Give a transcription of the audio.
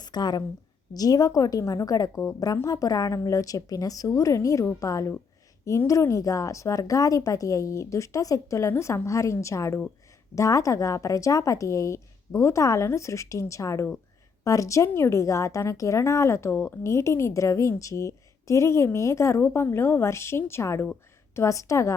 నమస్కారం. జీవకోటి మనుగడకు బ్రహ్మపురాణంలో చెప్పిన సూర్యుని రూపాలు. ఇంద్రునిగా స్వర్గాధిపతి అయి దుష్టశక్తులను సంహరించాడు. దాతగా ప్రజాపతి అయి భూతాలను సృష్టించాడు. పర్జన్యుడిగా తన కిరణాలతో నీటిని ద్రవించి తిరిగి మేఘ రూపంలో వర్షించాడు. త్వష్టగా.